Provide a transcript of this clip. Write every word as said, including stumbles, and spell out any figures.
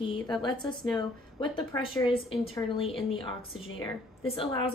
That lets us know what the pressure is internally in the oxygenator. This allows